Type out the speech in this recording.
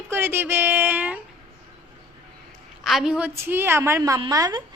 করে দিবেন। আমি হচ্ছি আমার মাম্মার।